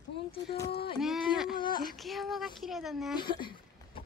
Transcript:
本当だ。ね、雪山が綺麗だね。